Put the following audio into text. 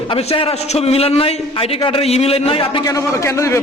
আপনি চেহারা ছবি মিলান নাই, আইডি কার্ডের ই মিলেন নাই, আপনি কেন কেন দিবে?